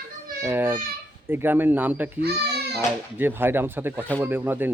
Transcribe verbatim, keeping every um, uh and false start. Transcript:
আহ, এই গ্রামের নামটা কি, আর যে ভাইরা আমার সাথে কথা বলবে ওনাদের।